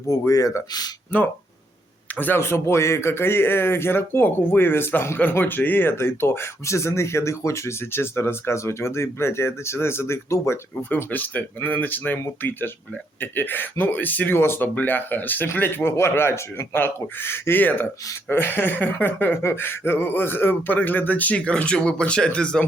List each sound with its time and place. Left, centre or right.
0.1 s speech: left
2.1 s a man's voice: left
10.8 s a man's voice: left